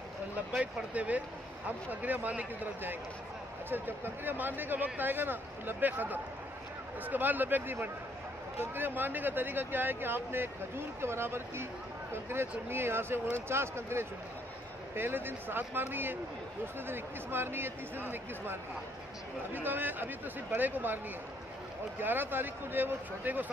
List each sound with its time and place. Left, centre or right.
0.6 s speech: right
22.0 s speech: right